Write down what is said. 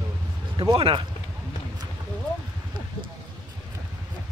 È buona?